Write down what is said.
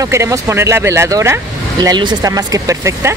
No queremos poner la veladora, la luz está más que perfecta.